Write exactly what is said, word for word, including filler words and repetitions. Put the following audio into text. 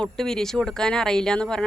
മൊട്ട് വിരിച്ചു കൊടുക്കാൻ അറിയില്ല എന്ന് പറഞ്ഞ.